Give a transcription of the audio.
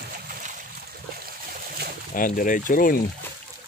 Ayan, diretso ron.